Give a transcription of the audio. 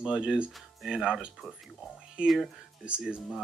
Smudges, and I'll just put a few on here. This is my